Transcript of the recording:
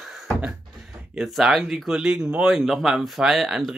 Jetzt sagen die Kollegen morgen nochmal im Fall André.